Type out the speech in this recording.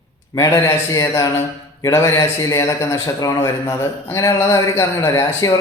മേടരാശി ഏതാണ്, ഇടവരാശിയിൽ ഏതൊക്കെ നക്ഷത്രമാണ് വരുന്നത്, അങ്ങനെയുള്ളത് അവർക്ക് അറിഞ്ഞൂടാ. രാശി.